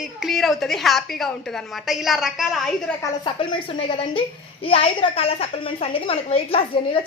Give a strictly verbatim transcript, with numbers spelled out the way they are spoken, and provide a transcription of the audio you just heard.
Clear అవుతుంది, హ్యాపీగా ఉంటుంది అనమాట. ఇలా రకాల ఐదు రకాల సప్లిమెంట్స్ ఉన్నాయి కదండి. ఈ ఐదు రకాల సప్లిమెంట్స్ అనేది మనకు వెయిట్ లాస్ జర్నీలో.